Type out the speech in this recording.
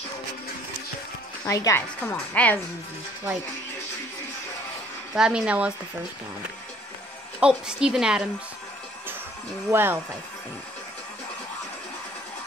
Like, guys, come on. That was easy. Like, but I mean, that was the first one. Oh, Steven Adams. 12, I think.